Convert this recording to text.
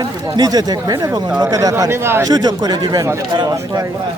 নিজে দেখবেন এবং অন্যকে দেখার সুযোগ করে দিবেন।